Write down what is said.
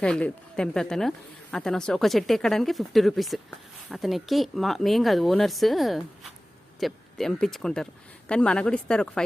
తెంపే అతను ఒక చెట్టు ఎక్కడానికి 50 రూపీస్. అతను ఎక్కి మేం కాదు ఓనర్స్ తెంపించుకుంటారు, కానీ మనకు కూడా ఇస్తారు ఒక 5.